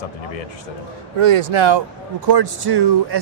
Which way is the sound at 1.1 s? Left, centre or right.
Right.